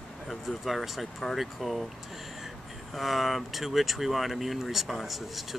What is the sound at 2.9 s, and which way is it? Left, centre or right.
Speech, centre.